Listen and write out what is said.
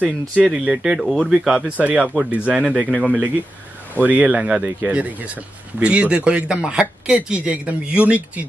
इनसे रिलेटेड और भी काफी सारी आपको डिजाइनें देखने को मिलेगी। और ये लहंगा देखिए, ये देखिए सर, चीज देखो, एकदम हटके चीज है, एकदम यूनिक चीज।